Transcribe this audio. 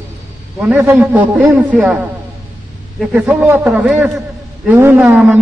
Con esa impotencia de que solo a través de una